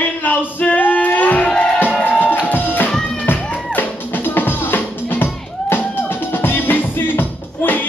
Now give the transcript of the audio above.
老师。BBC。